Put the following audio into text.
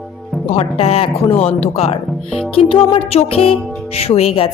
ঘরটা এখনো অন্ধকার, কিন্তু আমার চোখে সয়ে গেছে।